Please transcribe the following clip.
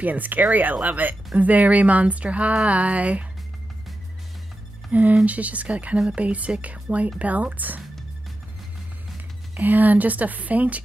And scary, I love it. Very Monster High. And she's just got kind of a basic white belt. And just a faint